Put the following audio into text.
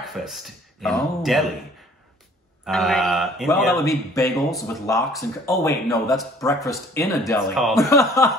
Breakfast in Delhi. India. Well, that would be bagels with lox and... Oh, wait, no, that's breakfast in a deli. It's called